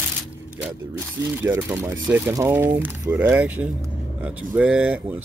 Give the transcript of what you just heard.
Got the receipt, got it from my second home, Footaction. Not too bad.